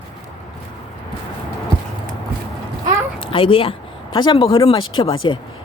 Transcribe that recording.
아이고야. 다시 한번 걸음마 시켜봐, 쟤.